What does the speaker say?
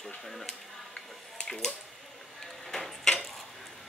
China.